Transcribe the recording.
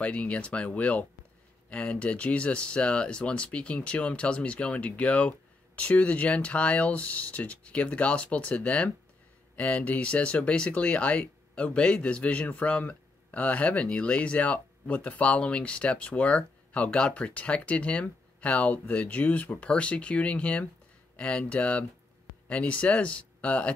Fighting against my will. And Jesus is the one speaking to him, tells him he's going to go to the Gentiles to give the gospel to them. And he says, so basically, I obeyed this vision from heaven. He lays out what the following steps were, how God protected him, how the Jews were persecuting him. And he says, at